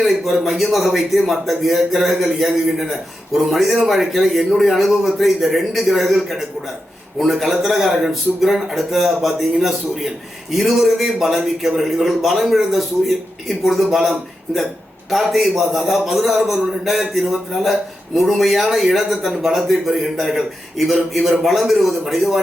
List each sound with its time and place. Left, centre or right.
0.0 s a man's voice: centre